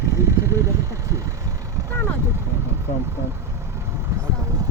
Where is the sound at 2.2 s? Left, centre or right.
Right.